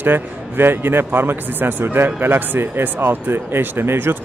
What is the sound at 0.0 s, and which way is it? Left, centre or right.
A man's voice, right.